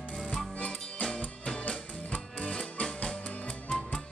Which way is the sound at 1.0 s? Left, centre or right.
Centre.